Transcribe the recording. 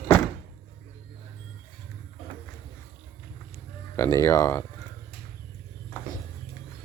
ตอนนี้ก็